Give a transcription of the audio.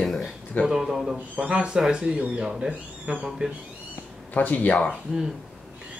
的嘞，这个。我懂我懂我懂，把它是还是有咬的，那旁边。它去咬啊？嗯。